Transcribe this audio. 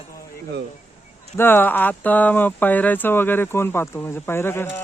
हो. आता मग पायऱ्याचं वगैरे कोण पाहतो, म्हणजे पायऱ्या?